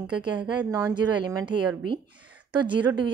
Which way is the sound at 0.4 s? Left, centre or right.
Centre.